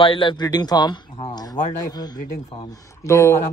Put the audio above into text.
Wild life breeding farm. हाँ, wild life breeding farm. तो।